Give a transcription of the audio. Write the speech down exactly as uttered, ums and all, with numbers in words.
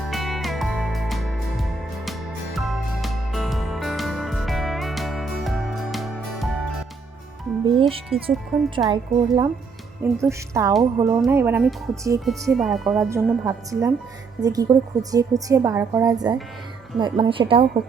বেশ কিছুক্ষণ ট্রাই করলাম, কিন্তু তাও হলো না। এবার আমি খুঁচিয়ে খুঁচিয়ে বার করার জন্য ভাবছিলাম যে কী করে খুঁচিয়ে খুঁচিয়ে বার করা যায়, মানে সেটাও।